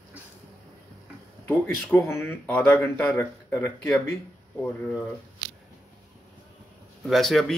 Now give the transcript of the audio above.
तो इसको हम आधा घंटा रख के अभी, और वैसे अभी।